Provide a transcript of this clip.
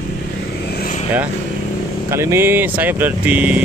Ya, kali ini saya berada di